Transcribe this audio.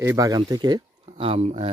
এই বাগান থেকে আম।